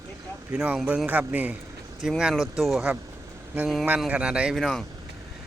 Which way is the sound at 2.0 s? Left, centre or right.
Centre.